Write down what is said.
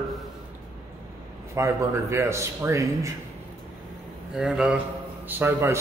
5-burner gas range, and a side-by-side.